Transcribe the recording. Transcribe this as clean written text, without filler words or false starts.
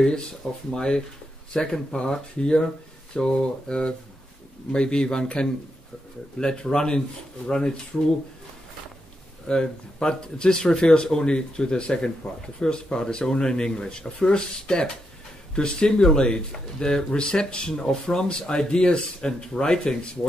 Of my second part here, so maybe one can let run it through. But this refers only to the second part. The first part is only in English. A first step to stimulate the reception of Fromm's ideas and writings.